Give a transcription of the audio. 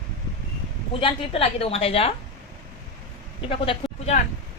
খুজান ক্লিপটা লাগিয়ে দেবো মাথায়, যা। ক্লিপটা কোথায় খুজান?